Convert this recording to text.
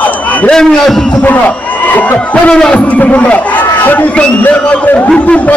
ఏమి ఆశించకుండా, ఒక పదవి ఆశించకుండా, కనీసం ఏమాత్రం గుర్తింపు.